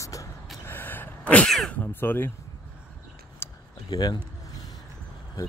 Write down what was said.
I'm sorry again.